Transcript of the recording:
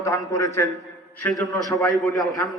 দান করেছেন, সেজন্য সবাই বলি আলহামদুলিল্লাহ।